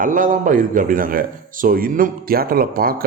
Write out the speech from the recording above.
நல்லா தான்ப்பா இருக்குது அப்படின்னாங்க. ஸோ இன்னும் தியேட்டரில் பார்க்க.